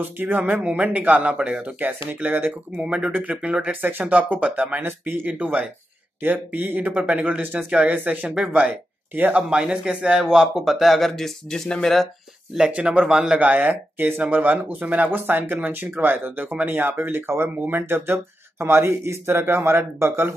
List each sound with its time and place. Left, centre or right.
0.0 s speech: right
2.8 s speech: centre
4.8 s speech: right
5.2 s speech: centre
9.5 s a man's voice: centre
12.5 s speech: centre; by 20.3 s right